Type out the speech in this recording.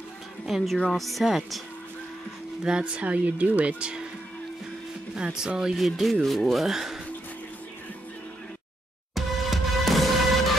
And you're all set. That's how you do it. That's all you do.